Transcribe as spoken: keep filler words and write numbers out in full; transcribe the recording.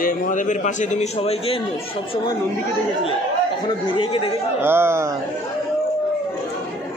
মহাদেবের পাশে তুমি সবাইকে সবসময় নন্দীকে দেখেছিলে, কখনো ভেরিয়াকে দেখেছিলে? হ্যাঁ।